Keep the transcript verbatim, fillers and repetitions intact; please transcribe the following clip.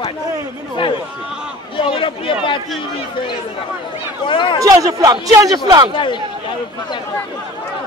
Yeah, we don't play by T V. Change the flank, change the flank.